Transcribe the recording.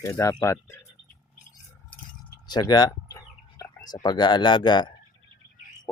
Kaya dapat tiyaga sa pag-aalaga.